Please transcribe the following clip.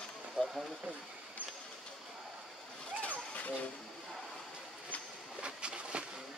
តខាងនេះ។